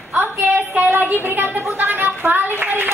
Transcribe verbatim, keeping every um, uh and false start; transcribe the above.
Oke, sekali lagi berikan tepuk tangan yang paling meriah.